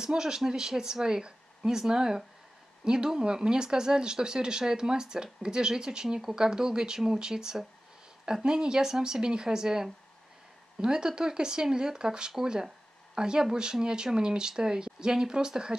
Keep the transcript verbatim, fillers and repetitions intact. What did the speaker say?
Сможешь навещать своих? Не знаю. Не думаю. Мне сказали, что все решает мастер, где жить ученику, как долго и чему учиться. Отныне я сам себе не хозяин. Но это только семь лет, как в школе. А я больше ни о чем и не мечтаю. Я не просто хочу.